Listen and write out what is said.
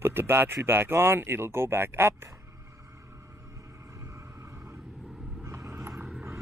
Put the battery back on, it'll go back up.